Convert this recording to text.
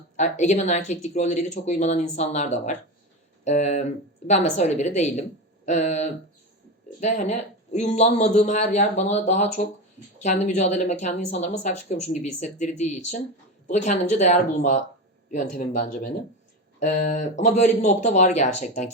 Egemen erkeklik rolleriyle çok uyumlanan insanlar da var. Ben mesela öyle biri değilim. Ve hani uyumlanmadığım her yer bana daha çok kendi mücadeleme, kendi insanlarıma sahip çıkıyormuşum gibi hissettirdiği için bu da kendimce değer bulma yöntemim bence benim. Ama böyle bir nokta var gerçekten.